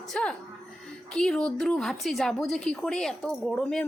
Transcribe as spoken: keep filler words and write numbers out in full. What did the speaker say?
আচ্ছা, কি রোদ্রু, ভাবছি যাবো যে কি করে এত গরমের।